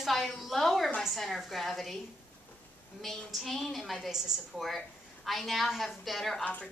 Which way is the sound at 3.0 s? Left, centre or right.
Centre.